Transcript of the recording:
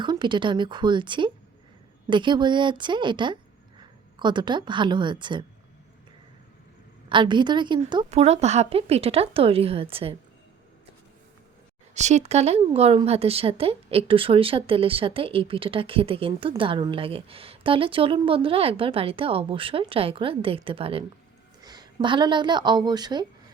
এখন পিঠেটা আমি খুলছি, দেখে বোঝা যাচ্ছে এটা কতটা ভালো হয়েছে। আর ভিতরে কিন্তু পুরো ভাপে পিঠেটা তৈরি হয়েছে। শীতকালে গরম ভাতের সাথে একটু সরিষার তেলের সাথে এই পিঠেটা খেতে কিন্তু দারুণ লাগে। তাহলে চলুন বন্ধুরা, একবার বাড়িতে অবশ্যই ট্রাই করে দেখতে পারেন। ভালো লাগলে অবশ্যই।